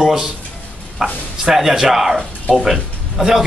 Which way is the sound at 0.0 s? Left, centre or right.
Centre.